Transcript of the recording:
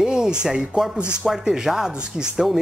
E corpos esquartejados que estão